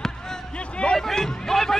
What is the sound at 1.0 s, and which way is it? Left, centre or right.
Speech, centre.